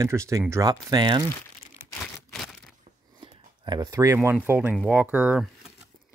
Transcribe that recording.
Interesting drop fan. I have a 3-in-1 folding walker.